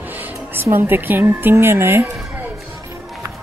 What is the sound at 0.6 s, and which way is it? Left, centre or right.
Speech, right.